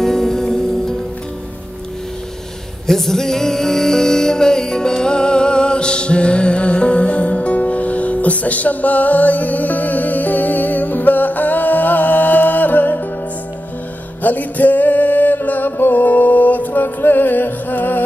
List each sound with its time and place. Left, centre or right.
0.0 s music: centre
2.9 s music: centre; by 13.0 s left
14.2 s music: left